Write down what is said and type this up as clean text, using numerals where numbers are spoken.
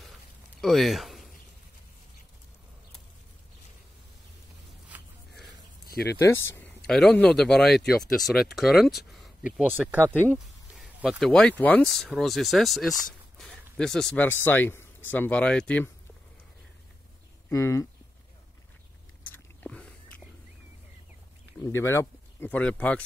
Oh yeah. Here it is. I don't know the variety of this red currant. It was a cutting, but the white ones, Rosie says, this is Versailles, some variety. Developed for the parks.